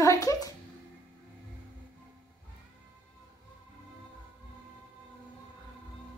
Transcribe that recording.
Like it?